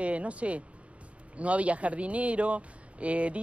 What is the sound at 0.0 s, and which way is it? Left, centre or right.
Speech, right.